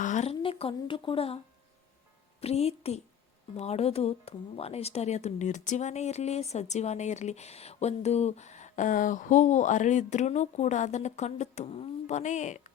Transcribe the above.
ಯಾರನ್ನೇ ಕಂಡರೂ ಕೂಡ ಪ್ರೀತಿ ಮಾಡೋದು ತುಂಬಾ ಇಷ್ಟ ರೀ. ಅದು ನಿರ್ಜೀವನೇ ಇರಲಿ, ಸಜೀವನೇ ಇರಲಿ. ಒಂದು ಹೂವು ಅರಳಿದ್ರೂ ಕೂಡ ಅದನ್ನು ಕಂಡು ತುಂಬಾ.